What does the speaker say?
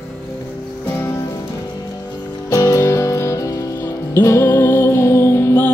No.